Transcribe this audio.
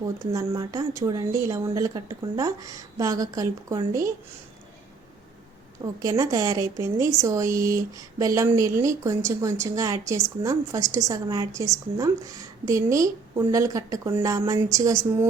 పోతుందన్నమాట. చూడండి, ఇలా ఉండలు కట్టకుండా బాగా కలుపుకోండి. ఓకేనా, తయారైపోయింది. సో ఈ బెల్లం నీళ్ళని కొంచెం కొంచెంగా యాడ్ చేసుకుందాం. ఫస్ట్ సగం యాడ్ చేసుకుందాం. దీన్ని ఉండలు కట్టకుండా మంచిగా స్మూత్.